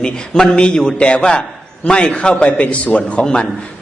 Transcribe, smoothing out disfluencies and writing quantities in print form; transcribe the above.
นี้มันมีอยู่แต่ว่าไม่เข้าไปเป็นส่วนของมัน